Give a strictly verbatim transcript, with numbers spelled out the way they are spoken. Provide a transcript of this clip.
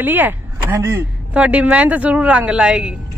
है। हाँ जी। थोड़ी मेहनत जरूर रंग लाएगी।